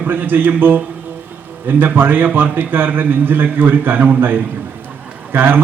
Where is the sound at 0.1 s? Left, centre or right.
Right.